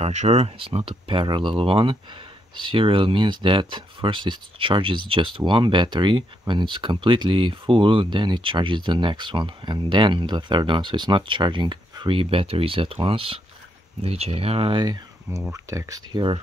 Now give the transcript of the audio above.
Charger, it's not a parallel one. Serial means that first it charges just one battery, when it's completely full, then it charges the next one, and then the third one, so it's not charging three batteries at once. DJI, more text here.